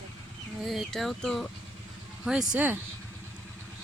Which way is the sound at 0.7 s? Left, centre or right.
Centre.